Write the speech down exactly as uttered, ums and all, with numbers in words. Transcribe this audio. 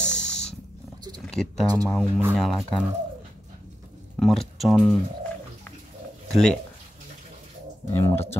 Kita mau menyalakan mercon delik. Ini mercon.